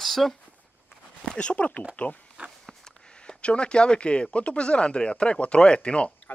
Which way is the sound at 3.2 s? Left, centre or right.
Left.